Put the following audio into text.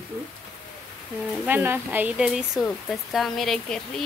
Bueno, ahí le di su pescado, miren qué rico.